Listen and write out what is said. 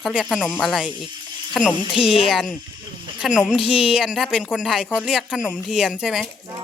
เขาเรียกขนมอะไรอีก ขนมเทียน ขนมเทียน ถ้าเป็นคนไทยเขาเรียกขนมเทียนใช่ไหม